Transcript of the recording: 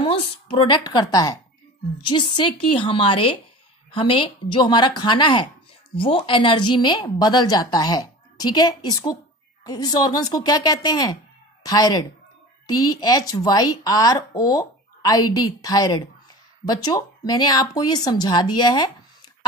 Hormones product करता है, जिससे कि हमें जो हमारा खाना है वो एनर्जी में बदल जाता है। ठीक है, इस ऑर्गन्स को क्या कहते हैं? Thyroid, THYROID, thyroid. बच्चों मैंने आपको ये समझा दिया है।